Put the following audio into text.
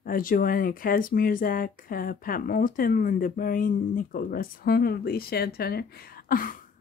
Joanna Kazmierczak, Pat Moulton, Linda Murray, Nicole Russell, Alicia Toner.